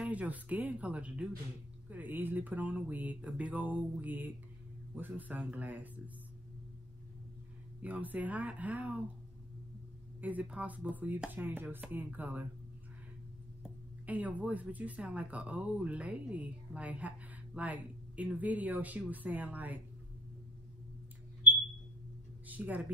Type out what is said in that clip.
Change your skin color to do that. Could have easily put on a wig, a big old wig with some sunglasses. You know what I'm saying? How is it possible for you to change your skin color and your voice, but you sound like an old lady? Like in the video, she was saying like she got to be.